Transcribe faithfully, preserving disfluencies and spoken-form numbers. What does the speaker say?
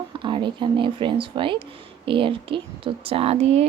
আর এখানে French fry, এই আর কি। তো চা দিয়ে।